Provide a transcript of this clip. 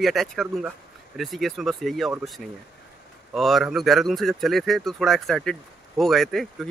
Attach कर दूंगा। ऋषिकेश में बस यही है और कुछ नहीं है। और हम लोग देहरादून से जब चले थे तो थोड़ा एक्साइटेड हो गए थे, क्योंकि।